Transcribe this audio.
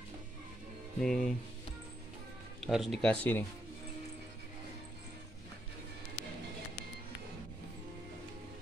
Ini harus dikasih nih.